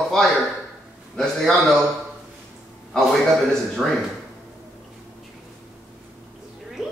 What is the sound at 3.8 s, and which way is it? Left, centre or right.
Speech, centre.